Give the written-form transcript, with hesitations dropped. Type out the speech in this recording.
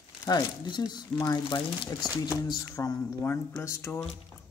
Hi, this is my buying experience from OnePlus store.